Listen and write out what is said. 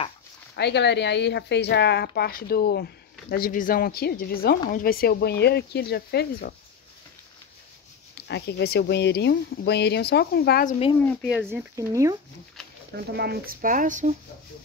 Aí, galerinha, aí já fez já a parte da divisão aqui, a divisão, onde vai ser o banheiro aqui, ele já fez, ó. Aqui que vai ser o banheirinho. O banheirinho só com vaso mesmo, uma piazinha pequenininho, pra não tomar muito espaço.